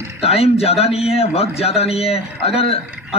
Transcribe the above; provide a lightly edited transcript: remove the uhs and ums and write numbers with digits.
Time ज्यादा नहीं है, वक्त ज्यादा नहीं है। अगर।